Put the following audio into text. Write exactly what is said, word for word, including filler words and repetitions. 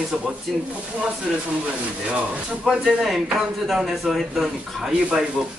멋진 퍼포먼스를 선보였는데요. 첫 번째는 엠카운트다운에서 했던 가위바위보.